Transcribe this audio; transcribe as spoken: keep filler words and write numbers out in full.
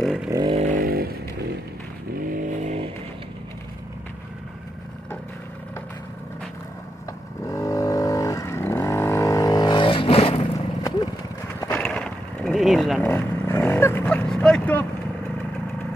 Milan.